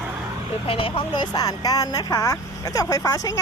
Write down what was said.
ดูภายในห้องโดยสารกันนะคะ กระจกไฟฟ้าใช้งาน